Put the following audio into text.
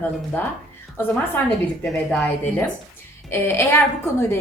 Kanalımda. O zaman senle birlikte veda edelim. Evet. Eğer bu konuyla